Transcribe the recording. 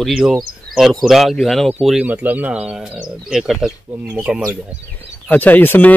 पूरी जो और खुराक जो है ना वो पूरी मतलब ना एकड़ तक मुकम्मल जाए। अच्छा, इसमें।